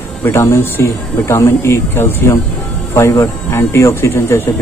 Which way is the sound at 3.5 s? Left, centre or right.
Left.